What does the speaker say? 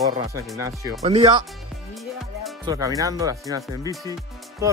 Gorra, al gimnasio. Buen día. Nosotros caminando, las señoras en bici. Todo.